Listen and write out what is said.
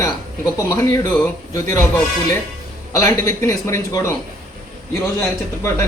గొప్ప మహనీయుడు జ్యోతిరావు పూలే. అలాంటి వ్యక్తిని స్మరించుకోవడం ఈరోజు ఆయన చిత్రపటాన్ని.